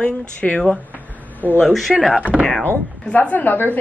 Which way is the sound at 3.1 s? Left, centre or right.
Left.